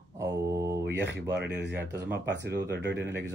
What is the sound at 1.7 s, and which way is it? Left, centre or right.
Speech, centre.